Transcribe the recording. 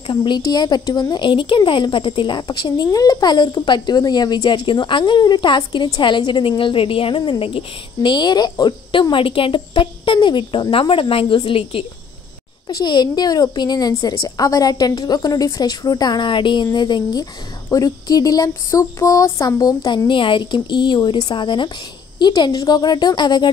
Complete ചെയ്യാൻ പറ്റുമെന്ന് എനിക്കെന്തായാലും പറ്റത്തില്ല. പക്ഷെ നിങ്ങളിൽ പലർക്കും പറ്റുമെന്ന് ഞാൻ വിചാരിക്കുന്നു. അങ്ങനെ ഒരു ടാസ്കിന് ചാലഞ്ചിന് നിങ്ങൾ റെഡിയാണെന്നുണ്ടെങ്കിൽ നേരെ ഒട്ടും മടിക്കാണ്ട് പെട്ടെന്ന് വിട്ടോ നമ്മുടെ മാംഗോസിലേക്ക്. പക്ഷേ എന്റെ ഒരു ഒപ്പീനിയൻ അനുസരിച്ച് അവർ ആ tender coconut fresh ഫ്രൂട്ടാണ് ആഡ് ചെയ്യുന്നതെങ്കിൽ ഒരു കിടിലം സൂപ്പർ സംഭവം തന്നെയായിരിക്കും ഈ ഒരു സാധനം. ഈ ടെൻഡർ കോക്കനട്ടും അവകാഡോ.